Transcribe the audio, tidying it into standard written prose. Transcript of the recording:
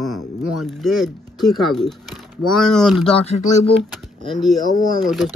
One did two copies. One on the Dark label, and the other one was just.